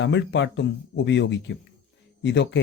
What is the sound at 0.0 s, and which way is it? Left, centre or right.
A man's voice, left.